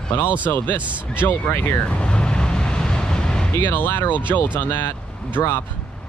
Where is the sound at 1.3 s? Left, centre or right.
Left.